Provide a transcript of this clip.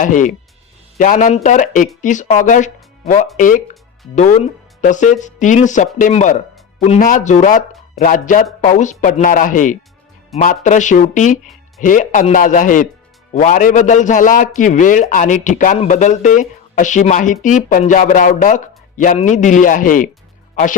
आहे. त्यानंतर 31 ऑगस्ट व 1, 2 तसेच 3 सप्टेंबर पुन्हा जोरात राज्यात पाऊस पडणार आहे. मात्र शेवटी हे अंदाज आहेत. वारे बदल झाला की वेळ आणि ठिकाण बदलते, अशी माहिती पंजाबराव डख यांनी दिली आहे. अशा.